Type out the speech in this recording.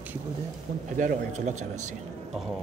کی بوده؟ اون پدر آیت الله طبسی. آها.